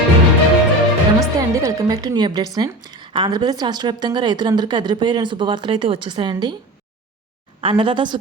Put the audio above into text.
నమస్తే అండి, welcome back to new updates 9. Andhra Pradesh రాష్ట్ర వ్యాప్తంగా రైతులందరికీ అదిరిపోయే రెండు శుభవార్తలు అయితే వచ్చేసాయండి. అన్నదాత.